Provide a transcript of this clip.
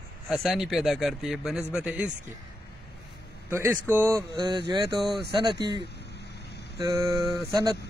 आसानी पैदा करती है बनस्बत इसके। तो इसको जो है तो सनत।